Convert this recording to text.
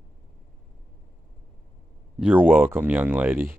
You're welcome, young lady.